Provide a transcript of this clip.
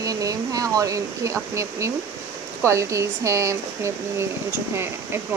ये नेम है और इनकी अपनी अपनी क्वालिटीज़ हैं, अपनी अपनी जो है।